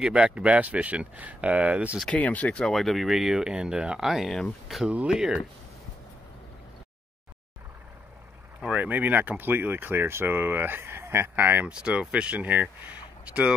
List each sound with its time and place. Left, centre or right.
0.0 s speech: centre
2.0 s speech: centre
2.7 s speech: centre
4.8 s speech: centre
8.5 s speech: centre
11.7 s speech: centre